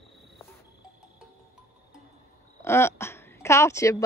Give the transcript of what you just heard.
Caught you,